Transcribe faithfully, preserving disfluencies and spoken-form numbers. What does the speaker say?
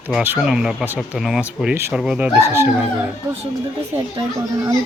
তো আসুন আমরা পাঁচ ওয়াক্ত নামাজ পড়ি, সর্বদা দেশের সেবা করি। দর্শকদের কাছে একটাই কথা, আমি।